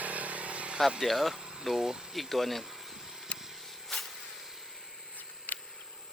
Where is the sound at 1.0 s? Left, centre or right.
Centre.